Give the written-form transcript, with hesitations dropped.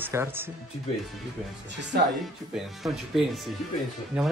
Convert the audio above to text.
Scherzi? Ci penso, ci penso. Ci stai? Ci penso. Non ci pensi? Ci penso. Andiamo.